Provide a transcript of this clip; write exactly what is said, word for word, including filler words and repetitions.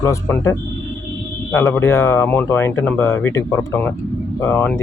Close பண்ணிட்டு நல்லபடியாக amount வாங்கிட்டு நம்ம வீட்டுக்கு புறப்பட்டோங்க. On the.